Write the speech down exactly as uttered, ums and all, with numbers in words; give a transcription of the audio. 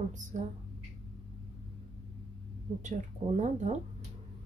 Să încerc una, da?